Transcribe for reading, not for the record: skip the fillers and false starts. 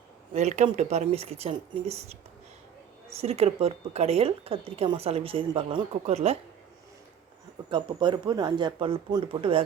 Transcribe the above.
Welcome to Paramesh kitchen. நீங்கள் சிறுக்கிற பருப்பு கடையல் கத்திரிக்காய் மசாலா எப்படி செய்யுதுன்னு பார்க்கலாங்க. குக்கரில் ஒரு கப்பு பருப்பு, 5-6 பல் பூண்டு போட்டு வேக.